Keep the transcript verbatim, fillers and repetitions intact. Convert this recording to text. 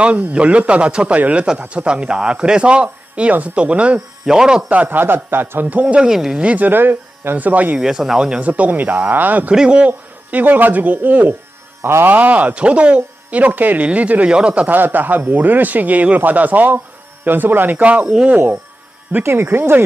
열렸다 닫혔다 열렸다 닫혔다 합니다. 그래서 이 연습 도구는 열었다 닫았다 전통적인 릴리즈를 연습하기 위해서 나온 연습 도구입니다. 그리고 이걸 가지고 오! 아, 저도 이렇게 릴리즈를 열었다 닫았다 한 모를 시기에 이걸 받아서 연습을 하니까 오! 느낌이 굉장히